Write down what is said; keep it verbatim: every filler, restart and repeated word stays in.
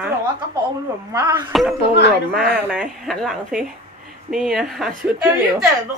บอกว่ากระโปรงหลวมมาก กระโปรงหลวมมากนะหันหลังสิ นี่นะคะ ชุด เอ พี่หมิว วยี่สิบเจ็ด